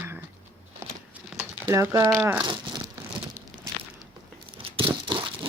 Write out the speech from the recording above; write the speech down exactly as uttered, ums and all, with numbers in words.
แล้วก็